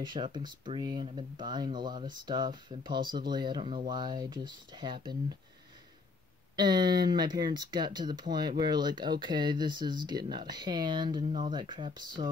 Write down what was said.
Shopping spree, and I've been buying a lot of stuff impulsively. I don't know why, it just happened. And my parents got to the point where, like, okay, this is getting out of hand and all that crap, so.